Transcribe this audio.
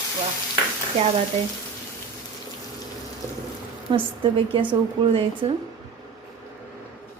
वा, क्या बात आहे. मस्तपैकी असं उकळू द्यायचं.